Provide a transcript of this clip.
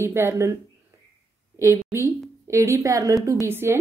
Parallel AB, AD parallel to BC.